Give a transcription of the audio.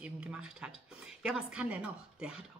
Eben gemacht hat. Ja, was kann der noch? Der hat auch